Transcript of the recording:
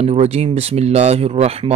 الرجيم بسم الله.